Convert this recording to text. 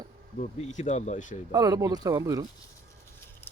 Dur bir iki daha şey daha. Alırım, olur, tamam, buyurun.